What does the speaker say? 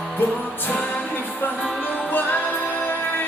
บอกเธอให้ฟังเอาไว้